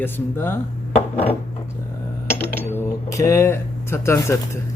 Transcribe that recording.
겠습니다. 자, 이렇게 찻잔 세트.